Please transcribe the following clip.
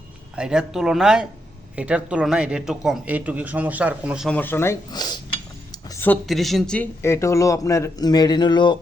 এটার তুলনায় এটা একটু কম, এইটুকুই সমস্যা, আর কোনো সমস্যা নাই। 36 ইঞ্চি, এটা হলো আপনার মেড ইন হলো।